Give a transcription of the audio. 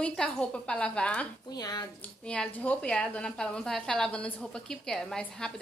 Muita roupa pra lavar. Um punhado. Punhado de roupa. E a dona Paloma vai estar lavando as roupas aqui, porque é mais rápido.